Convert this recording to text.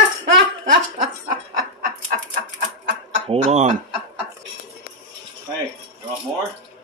Hold on. Hey, you want more?